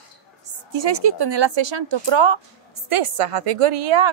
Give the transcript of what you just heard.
Ti sei iscritto nella 600 Pro, stessa categoria.